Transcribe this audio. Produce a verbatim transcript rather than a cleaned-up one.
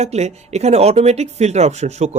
রাখলে এখানে automatic filter option show করে।